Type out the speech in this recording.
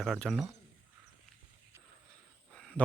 দেখার জন্য।